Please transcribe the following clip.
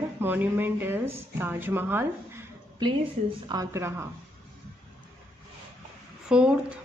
Monument is Taj Mahal. Place is Agra. Fourth